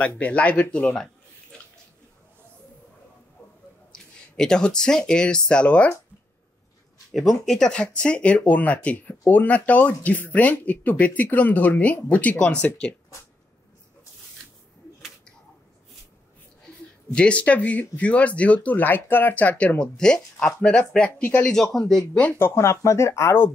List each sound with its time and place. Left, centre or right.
0.2 s speech: centre
3.9 s speech: centre
7.1 s speech: centre
17.1 s speech: centre
21.7 s speech: centre
22.4 s speech: left